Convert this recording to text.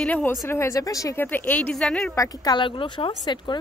নিলে হোলসেল হয়ে যাবে, সেক্ষেত্রে এই ডিজাইনের বাকি কালারগুলো সহ সেট করে।